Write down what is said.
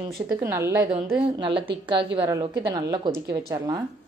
நிமிஷத்துக்கு நல்லா இதை வந்து நல்லா திக்காகி வர அளவுக்கு இதை நல்லா கொதிக்க வச்சிடலாம்.